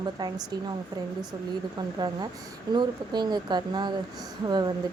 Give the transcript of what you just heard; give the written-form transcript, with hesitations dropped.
Thanks டின்னு அவங்க friend சொல்லி இது பண்ணுறாங்க. இன்னொரு பக்கம் எங்கள் கருணாவை வந்துட்டு.